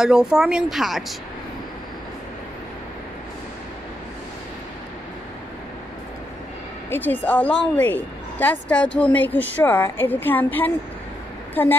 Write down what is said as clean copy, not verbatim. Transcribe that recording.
Rollforming part. It is a long way, just to make sure it can